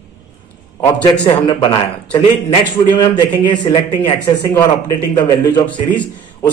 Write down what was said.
Object से हमने बनाया। चलिए नेक्स्ट वीडियो में हम देखेंगे सिलेक्टिंग, एक्सेसिंग और updating the values of series.